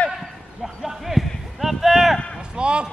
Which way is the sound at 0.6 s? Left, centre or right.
Centre.